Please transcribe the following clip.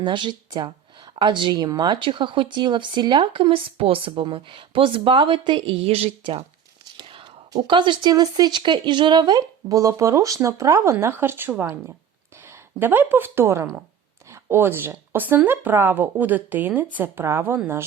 На життя, адже її мачуха хотіла всілякими способами позбавити її життя. У казочці "Лисичка і журавель" було порушено право на харчування. Давай повторимо. Отже, основне право у дитини – це право на